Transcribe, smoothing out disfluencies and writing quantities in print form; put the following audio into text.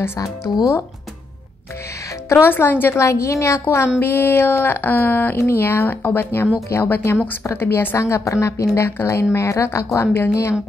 Satu. Terus lanjut lagi, ini aku ambil ini ya, obat nyamuk ya. Obat nyamuk seperti biasa nggak pernah pindah ke lain merek. Aku ambilnya yang